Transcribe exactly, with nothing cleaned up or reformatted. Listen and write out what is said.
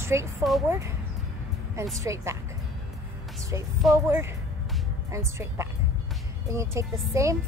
Straight forward and straight back. Straight forward and straight back. Then you take the same